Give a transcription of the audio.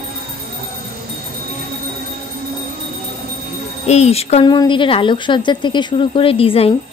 এই ইস্কন মন্দিরের আলোকসজ্জা থেকে শুরু করে ডিজাইন।